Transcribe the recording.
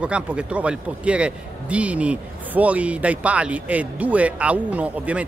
Campo che trova il portiere Dini fuori dai pali e 2-1 ovviamente.